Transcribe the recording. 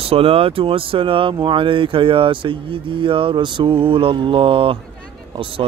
الصلاة والسلام عليك يا سيدي يا رسول الله.